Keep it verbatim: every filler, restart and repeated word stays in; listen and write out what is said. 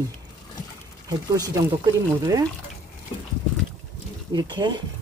백 도씨 정도 끓인 물을 이렇게.